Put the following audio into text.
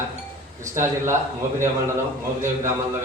కృష్ణా జిల్లా మోపిదేవి మండలం మోపిదేవి గ్రామంలో.